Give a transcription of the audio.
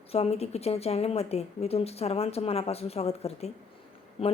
स्वामी kitchen चॅनलमध्ये मी तुमचं सर्वांचं मनापासून स्वागत करते.